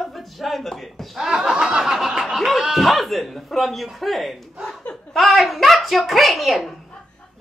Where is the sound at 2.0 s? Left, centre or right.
Centre.